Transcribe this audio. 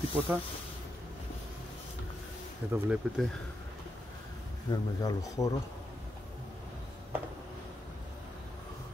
Τίποτα. Εδώ βλέπετε ένα μεγάλο χώρο.